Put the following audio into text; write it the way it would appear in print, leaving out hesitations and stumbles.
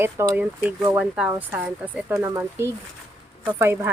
Ito, yung tigwa 1,000. Tapos ito naman, tig 500.